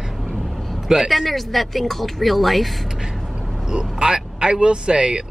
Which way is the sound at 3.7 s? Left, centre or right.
Right.